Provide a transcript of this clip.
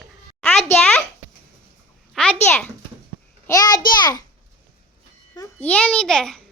ಆದ್ಯ, ಆದ್ಯ, ಏ ಆದ್ಯ, ಏನಿದೆ?